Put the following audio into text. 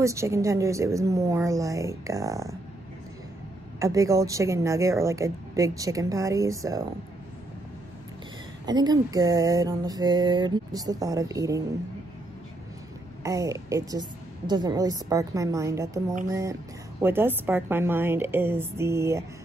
Was chicken tenders. It was more like a big old chicken nugget or like a big chicken patty. So I think I'm good on the food. Just the thought of eating, it just doesn't really spark my mind at the moment. What does spark my mind is the